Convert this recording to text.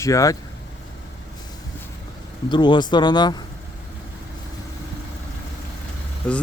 Друга сторона.